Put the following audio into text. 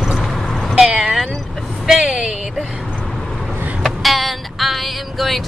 And fade. And I am going to